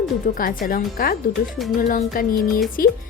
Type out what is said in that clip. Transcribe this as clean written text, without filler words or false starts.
দুটো কাঁচা লঙ্কা, দুটো শুকনো লঙ্কা নিয়ে নিয়েছি।